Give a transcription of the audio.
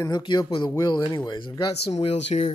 And hook you up with a wheel anyways. I've got some wheels here.